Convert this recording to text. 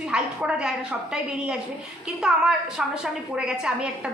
Hide করা যায় না, সবটাই বেরিয়ে আসবে। কিন্তু আমার সামনাসামনি পড়ে গেছে, আমি একটা।